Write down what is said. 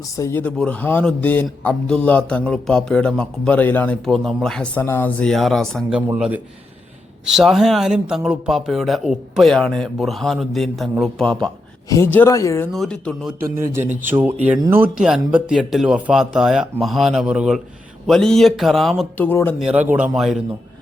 സയ്യിദ് ബുർഹാനുദ്ദീൻ അബ്ദുള്ള തങ്ങളുപ്പാപ്പയുടെ മഖ്ബറയിലാണ് ഇപ്പോൾ നമ്മൾ ഹസന സിയാറ സംഘമുള്ളത്. ഷാഹ ആലിം തങ്ങളുപ്പാപ്പയുടെ ഉപ്പയാണ് ബുർഹാനുദ്ദീൻ തങ്ങളുപ്പാപ്പ. ഹിജ്റ 791 ജനിച്ചു. 858 വഫാത്തായ മഹാനവറുകൾ വലിയ കറാമത്തുകളുടെ നിറകുടമായിരുന്നു.